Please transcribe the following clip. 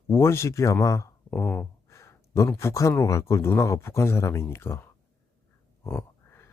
우원식이 아마 너는 북한으로 갈 걸. 누나가 북한 사람이니까.